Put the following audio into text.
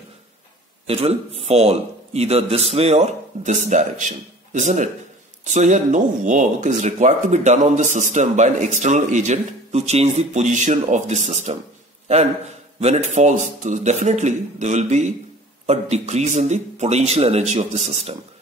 It will fall either this way or this direction, isn't it? So here no work is required to be done on the system by an external agent to change the position of the system. And when it falls, definitely there will be a decrease in the potential energy of the system.